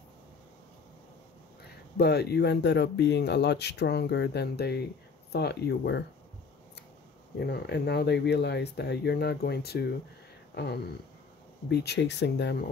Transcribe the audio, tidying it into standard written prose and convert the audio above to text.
But you ended up being a lot stronger than they thought you were, you know, and now they realize that you're not going to be chasing them.